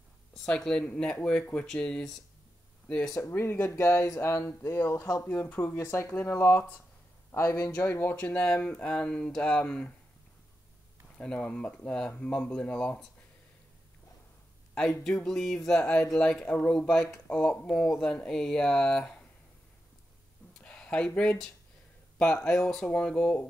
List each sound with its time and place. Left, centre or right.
0.3 s speech: centre
3.2 s speech: left
4.8 s speech: left
5.2 s speech: centre
7.7 s speech: left; by 9.9 s centre
11.1 s speech: centre
14.8 s speech: centre
20.5 s a sound: centre
21.2 s speech: centre